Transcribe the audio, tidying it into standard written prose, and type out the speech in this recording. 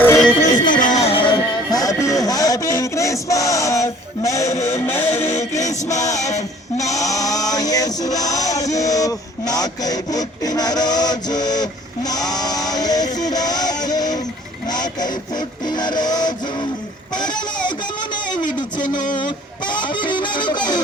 Christmas, happy happy Christmas, merry merry Christmas. నా యేసురాజు నాకై పుట్టిన రోజు, నా యేసురాజు నాకై పుట్టిన రోజు. పరలోకమునే విడిచెను, పాపిని నన్ను.